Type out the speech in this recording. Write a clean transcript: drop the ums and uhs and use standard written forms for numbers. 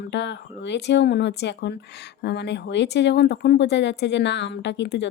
আমটা রয়েছেও মনে হচ্ছে এখন, মানে হয়েছে যখন তখন বোঝা যাচ্ছে যে না, আমটা কিন্তু।